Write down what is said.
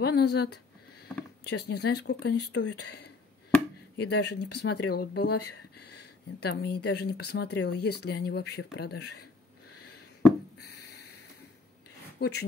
Два назад. Сейчас не знаю, сколько они стоят. И даже не посмотрела. Вот была там и даже не посмотрела, есть ли они вообще в продаже. Очень.